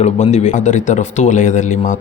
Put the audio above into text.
ಬಂದಿವೆ. ಆಧಾರಿತ ರಫ್ತು ವಲಯದಲ್ಲಿ.